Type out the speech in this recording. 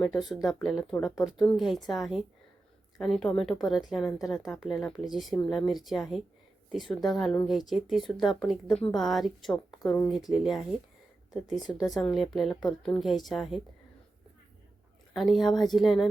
टोमॅटोसुद्धा आपल्याला थोडा परतून घ्यायचा आहे. आणि टोमॅटो परतल्यानंतर आता आपल्याला आपली जी शिमला मिरची आहे तीसुद्धा घालून घ्यायची आहे. तीसुद्धा आपण एकदम बारीक चॉप करून घेतलेली आहे, तर तीसुद्धा चांगली आपल्याला परतून घ्यायची आहेत. आणि ह्या भाजीला आहे ना.